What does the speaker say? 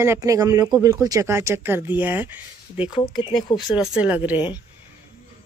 मैंने अपने गमलों को बिल्कुल चकाचक कर दिया है, देखो कितने खूबसूरत से लग रहे हैं।